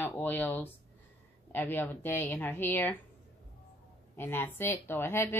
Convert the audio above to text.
Oils every other day in her hair. And that's it. Throw a headband.